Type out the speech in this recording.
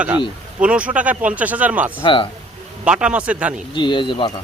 1500 টাকায় 50,000 মাছ। হ্যাঁ, বাটা মাছের ধানি। জি, এই যে বাটা।